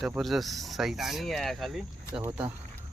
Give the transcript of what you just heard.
जबरदस्त साईज चांगली आहे खाली. होता.